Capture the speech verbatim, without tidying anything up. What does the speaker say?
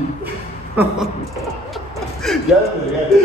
Gel buraya gel.